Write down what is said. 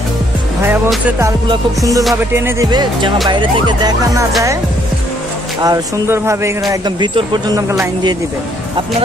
ভাইয়া বলছে তারগুলো খুব সুন্দরভাবে টেনে দিবে যেন বাইরে থেকে দেখা না যায়, আর সুন্দরভাবে এখানে একদম ভিতর পর্যন্ত আমাকে লাইন দিয়ে দিবে। আপনারা।